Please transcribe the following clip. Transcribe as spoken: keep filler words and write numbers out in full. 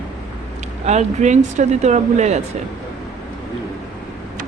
আর ড্রিঙ্কসটা দিতে ওরা ভুলে গেছে।